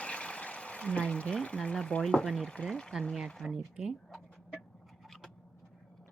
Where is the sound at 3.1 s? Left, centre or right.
Centre.